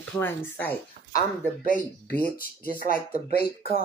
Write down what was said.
Plain sight. I'm the bait, bitch. Just like the bait car.